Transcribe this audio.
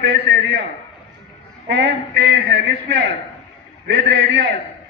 Face area of a hemisphere with radius.